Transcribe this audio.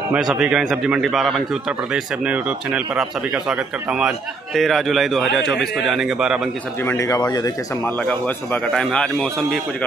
मैं शफीक राइन सब्जी मंडी बाराबंकी उत्तर प्रदेश से अपने यूट्यूब चैनल पर आप सभी का स्वागत करता हूं। आज 13 जुलाई 2024 को जानेंगे बाराबंकी सब्जी मंडी का भाव। ये देखिए सब माल लगा हुआ है, सुबह का टाइम है। आज मौसम भी कुछ।